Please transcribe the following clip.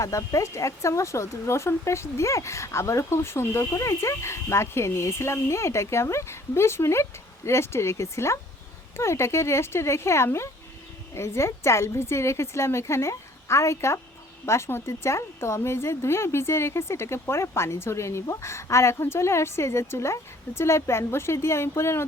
আদা পেস্ট, 1 চামচ রসুন পেস্ট দিয়ে আবারও খুব সুন্দর করে এই যে মাখিয়ে নিয়েছিলাম। নিয়ে এটাকে আমি 20 মিনিট রেস্টে রেখেছিলাম। তো এটাকে রেস্টে রেখে আমি এই যে চাল ভিজিয়ে রেখেছিলাম এখানে 2.5 কাপ বাসমতি চাল। তো আমি এই যে ধুয়ে ভিজিয়ে রেখেছি, এটাকে পরে পানি ঝরিয়ে নিব। আর এখন চলে আসছি এই যে চুলায়। চুলায় প্যান বসিয়ে দিয়ে আমি পরিমাণ।